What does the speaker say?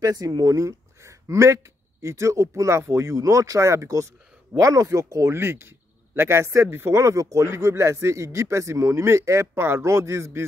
Person money make e take open am for you. No try am, because one of your colleague, like I said before, one of your colleague wey be like say e give person money, make e help am run this business.